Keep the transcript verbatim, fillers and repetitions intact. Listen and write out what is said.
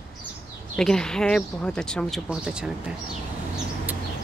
लेकिन है बहुत अच्छा, मुझे बहुत अच्छा लगता है।